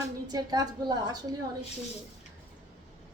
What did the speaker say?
নিচের কাজগুলো আসলে অনেক সুন্দর।